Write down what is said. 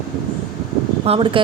మామిడికాయ.